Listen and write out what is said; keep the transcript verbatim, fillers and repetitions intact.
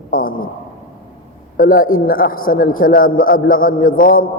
Amin. Ela inne ahsenel kelam ve eblegan nizam.